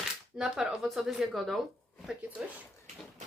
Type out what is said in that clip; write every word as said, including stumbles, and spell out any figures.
Napar owocowy z jagodą. Takie coś.